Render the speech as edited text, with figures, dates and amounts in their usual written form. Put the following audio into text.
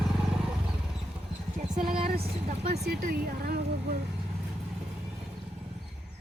ಕೆಲ್ಸಲಾಗಾರ ದಪ್ಪ ಸೀಟು, ಆರಾಮಾಗಿ ಹೋಗ್ಬೋದು.